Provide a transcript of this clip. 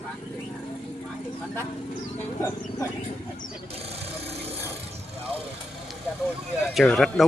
Chợ rất đông.